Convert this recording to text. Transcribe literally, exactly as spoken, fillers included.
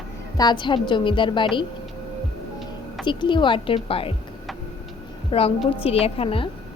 তাজহাট জমিদার বাড়ি, Chikli water park, Rangpur চিড়িয়াখানা।